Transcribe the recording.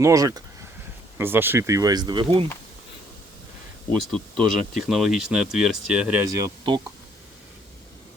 Ножик, зашитий весь двигун. Ось тут тоже технологічне отверстие, грязеотток.